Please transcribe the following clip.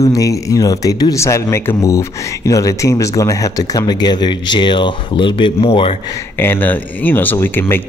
Need, you know, if they do decide to make a move, you know, the team is going to have to come together, gel a little bit more, and, you know, so we can make